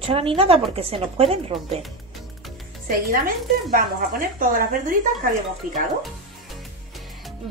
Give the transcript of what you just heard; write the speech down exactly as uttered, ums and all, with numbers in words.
Cuchara ni nada porque se nos pueden romper. Seguidamente vamos a poner todas las verduritas que habíamos picado.